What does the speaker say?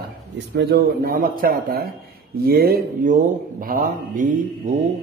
इसमें जो नाम अक्षर आता है ये, यो, भा, भी, भू,